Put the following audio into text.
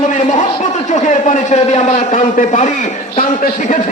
নবীর মহব্বতে চোখের পানি ছেড়ে দিয়ে আমরা কাঁদতে পারি, কাঁদতে শিখেছি।